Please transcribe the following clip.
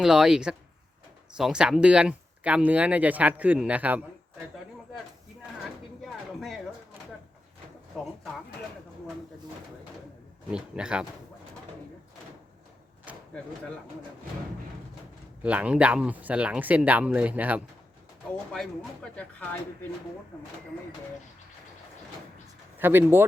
รออีกสัก2-3 เดือนกล้ามเนื้อน่าจะชัดขึ้นนะครับ แต่ตอนนี้มันก็กินอาหารกินหญ้ากับแม่แล้วมันก็สัก2-3 เดือนนะครับงัวมันจะดูสวยๆหน่อย นี่นะครับ ผมว่าชอบดีนะแต่ดูแต่หลังมันนะผมว่า หลังดำสันหลังเส้นดำเลยนะครับ โตไปหมูมันก็จะคลายไปเป็นโบ๊ทนะมันก็จะไม่แดง ถ้าเป็นโบ๊ท